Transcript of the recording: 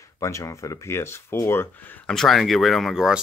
Bunch of them for the PS4. I'm trying to get rid of my garage.